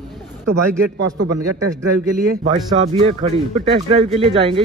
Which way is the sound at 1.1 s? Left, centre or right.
Right.